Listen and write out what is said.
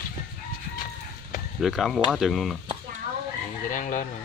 Rễ cám quá chừng luôn nè. Ừ, đang lên rồi.